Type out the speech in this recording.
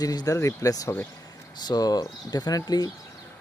জিনিস দ্বারা রিপ্লেস হবে। So definitely.